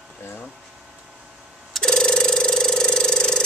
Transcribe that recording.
Down.